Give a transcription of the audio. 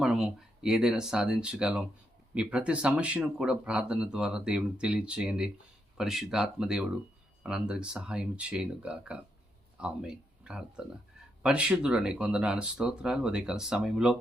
మనము ఏదైనా సాధించగలం. మీ ప్రతి సమస్యను కూడా ప్రార్థన ద్వారా దేవునికి తెలియచేయండి. పరిశుద్ధాత్మ దేవుడు మనందరికి సహాయం చేయనుగాక. ఆమేన్. ప్రార్థన. పరిశుద్ధుడని కొందనాలు స్తోత్రాలు. ఉదయకాల సమయంలో.